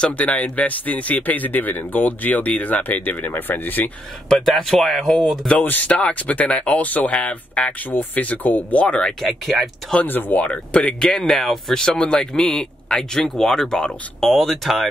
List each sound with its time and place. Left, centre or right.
0.0 s speech: left
4.6 s speech: centre
5.6 s speech: left
7.1 s speech: left
7.9 s speech: left
8.8 s speech: centre
10.0 s speech: left
10.4 s speech: left
11.1 s speech: centre
11.8 s speech: centre
14.2 s speech: centre